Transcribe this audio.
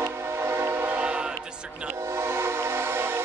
District 9.